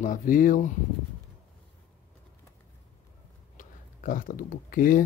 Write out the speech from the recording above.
Navio. Carta do buquê.